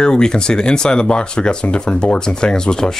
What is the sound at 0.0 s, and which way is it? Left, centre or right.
Speech, centre.